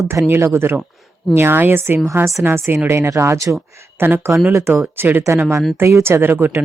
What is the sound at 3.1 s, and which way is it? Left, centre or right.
Speech, right.